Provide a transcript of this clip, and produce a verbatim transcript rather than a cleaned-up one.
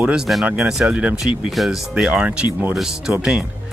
Motors, they're not gonna sell you them cheap because they aren't cheap motors to obtain.